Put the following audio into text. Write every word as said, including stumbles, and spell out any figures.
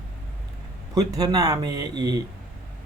พุทธนาเมอิ